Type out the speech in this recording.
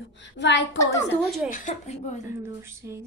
Vai, coisa. Tá doido, é? Vai, coisa. 1, 2, 3.